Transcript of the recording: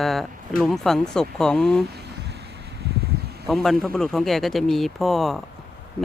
หลุมฝังศพของบรรพบุรุษของแกก็จะมีพ่อ